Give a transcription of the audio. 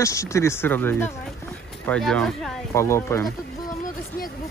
4 сыра, Давид? Пойдем, полопаем. Тут было много снега.